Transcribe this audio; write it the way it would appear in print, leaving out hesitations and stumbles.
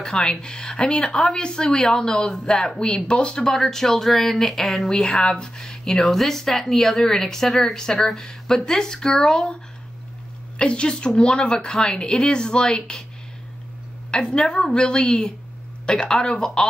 Kind. I mean, obviously we all know that we boast about our children and we have, you know, this, that, and the other, and et cetera, et cetera. But this girl is just one of a kind. It is like, I've never really, like, out of all